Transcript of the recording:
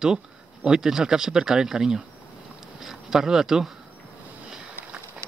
Tu? Oi, tens el cap supercalent, carinyo. Parlo de tu.